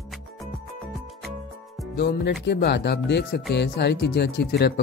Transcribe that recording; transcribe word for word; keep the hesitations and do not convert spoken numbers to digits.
दो मिनट के बाद आप देख सकते हैं सारी चीज़ें अच्छी तरह पक।